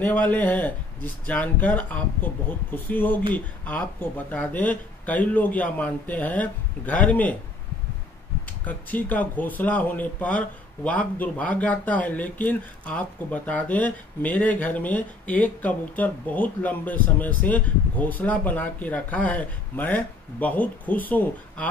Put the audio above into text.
वाले हैं, जिस जानकर आपको बहुत खुशी होगी। आपको बता दें, कई लोग यह मानते हैं घर में पक्षी का घोंसला होने पर वाक दुर्भाग्य आता है, लेकिन आपको बता दें मेरे घर में एक कबूतर बहुत लंबे समय से घोंसला बना के रखा है। मैं बहुत खुश हूँ।